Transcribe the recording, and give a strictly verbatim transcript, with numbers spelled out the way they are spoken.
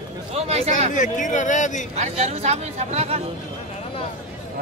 ఎక్కిర్రా అది.